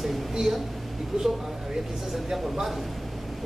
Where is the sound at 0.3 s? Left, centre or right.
Centre.